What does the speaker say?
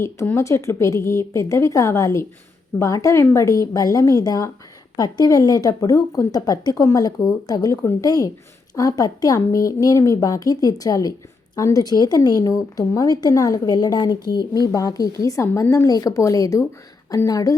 తుమ్మ చెట్లు పెరిగి పెద్దవి కావాలి. బాట వెంబడి బల్ల మీద పత్తి వెళ్ళేటప్పుడు కొంత పత్తి కొమ్మలకు తగులుకుంటే ఆ పత్తి అమ్మి నేను మీ బాకీ తీర్చాలి. అందుచేత నేను తుమ్మ విత్తనాలకు వెళ్ళడానికి మీ బాకీకి సంబంధం లేకపోలేదు అన్నాడు.